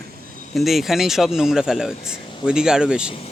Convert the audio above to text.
কিন্তু এখানেই সব নোংরা ফেলা হচ্ছে, ওইদিকে আরও বেশি।